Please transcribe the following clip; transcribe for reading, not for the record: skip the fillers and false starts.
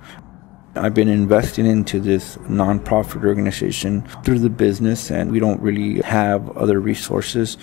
I've been investing into this nonprofit organization through the business, and we don't really have other resources.